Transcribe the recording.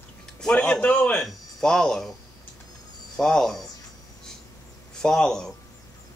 What are you doing? Follow. Follow. Follow.